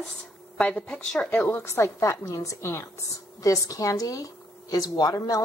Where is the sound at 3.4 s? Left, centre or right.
Left.